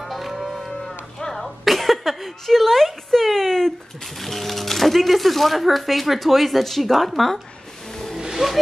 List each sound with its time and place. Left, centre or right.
0.0 s music: centre
0.7 s cattle: centre
1.3 s a sound: centre
4.2 s speech: centre
8.4 s speech: right